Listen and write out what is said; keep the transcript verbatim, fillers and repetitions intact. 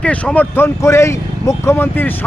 সমর্থন করেই মুখ্যমন্ত্রীর।